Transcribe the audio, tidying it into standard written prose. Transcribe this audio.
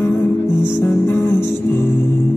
Misunderstood.